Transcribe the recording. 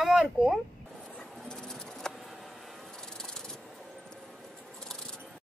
இருக்கும்.